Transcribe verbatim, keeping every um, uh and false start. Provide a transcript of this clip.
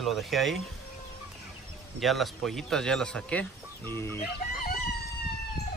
Lo dejé ahí. Ya las pollitas ya las saqué y.